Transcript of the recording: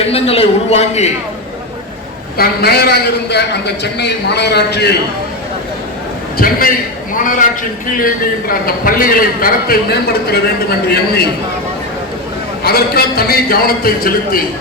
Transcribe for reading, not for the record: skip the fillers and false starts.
எண்ணங்களை உள்வாங்கி தான் மேயராக இருந்த அந்த சென்னை மாநகராட்சியில், சென்னை மாநகராட்சியின் கீழ் இயங்குகின்ற அந்த பள்ளிகளை தரத்தை மேம்படுத்த வேண்டும் என்று எண்ணி அதற்காக தனி கவனத்தை செலுத்தி.